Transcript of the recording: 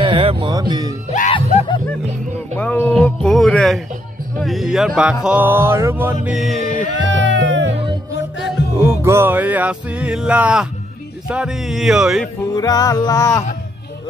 মণি কুৰে ইয়াৰ বাখৰ মণি গৈ আছিলা বিচাৰি ঐ ফুৰালা।